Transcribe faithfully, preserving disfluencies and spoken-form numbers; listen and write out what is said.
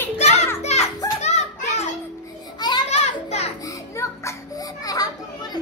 Stop that! Stop that! I have that. Look, I have to put.